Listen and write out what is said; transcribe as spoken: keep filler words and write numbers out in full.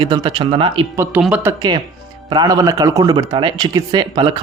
ಇದ್ದಂಥ ಚಂದನ ಇಪ್ಪತ್ತೊಂಬತ್ತಕ್ಕೆ ಪ್ರಾಣವನ್ನು ಕಳ್ಕೊಂಡು ಬಿಡ್ತಾಳೆ. ಚಿಕಿತ್ಸೆ ಫಲಕ.